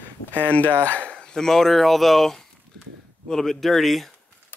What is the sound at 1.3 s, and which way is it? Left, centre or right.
Speech, centre.